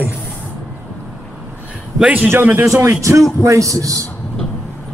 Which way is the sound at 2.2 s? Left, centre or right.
Right.